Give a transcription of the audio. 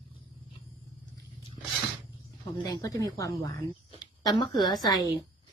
หอมแดงก็จะมีความหวานตำมะเขือใส่